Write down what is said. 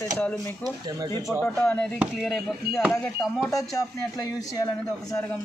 చాలు, మీకు ఈ పొటాటో అనేది క్లియర్ అయిపోతుంది. అలాగే టమోటా చాప్ని ఎట్లా యూజ్ చేయాలనేది ఒకసారి.